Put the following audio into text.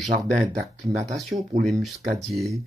Jardin d'acclimatation pour les muscadiers.